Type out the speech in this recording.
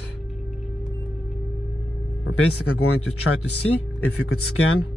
We're basically going to try to see if you could scan.